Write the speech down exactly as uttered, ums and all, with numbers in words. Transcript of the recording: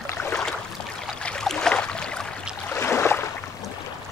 (no speech)